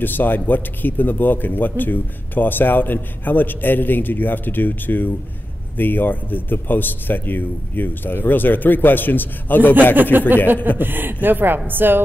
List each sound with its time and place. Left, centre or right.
0.0 s a man's voice: left
10.1 s speech: right